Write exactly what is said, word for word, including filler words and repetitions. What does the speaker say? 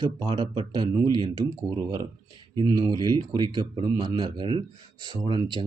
பாடப்பட்ட நூல் என்றும் கூறுவர். இந்நூலில் குறிக்கப்படும் மன்னர்கள் சோழன்.